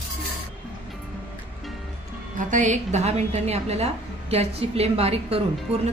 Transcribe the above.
आता एक 10 मिनिटांनी आपल्याला गॅसची फ्लेम बारीक करून पूर्ण.